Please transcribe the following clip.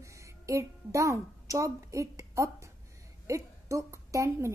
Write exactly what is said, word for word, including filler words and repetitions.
It down, chopped it up. It took ten minutes.